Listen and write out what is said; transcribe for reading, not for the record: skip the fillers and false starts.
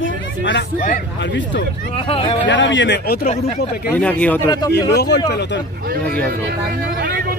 Ahora, ¿has visto? Y ahora viene otro grupo pequeño. Viene aquí otro. Y luego el pelotón. Viene aquí otro.